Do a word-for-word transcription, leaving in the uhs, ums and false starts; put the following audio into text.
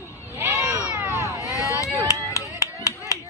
Yeah!